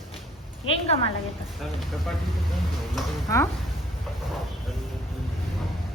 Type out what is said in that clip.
येईन का मला घेता? हां.